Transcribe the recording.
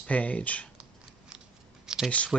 Page, they switch.